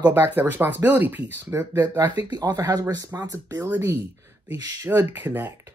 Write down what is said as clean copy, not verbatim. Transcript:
Go back to that responsibility piece. That I think the author has a responsibility. They should connect.